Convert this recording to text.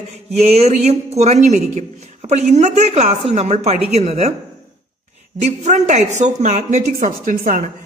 ഏറിയും കുറഞ്ഞുമിരിക്കും. അപ്പോൾ ഇന്നത്തെ ക്ലാസ്സിൽ നമ്മൾ പഠിക്കുന്നത് different types of magnetic substance ആണ്.